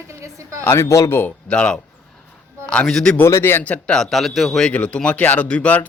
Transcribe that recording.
আমি বলবো, দাঁড়াও। আমি যদি বলে দিই অ্যান্সারটা তাহলে তো হয়ে গেল। তোমাকে আরো দুইবার।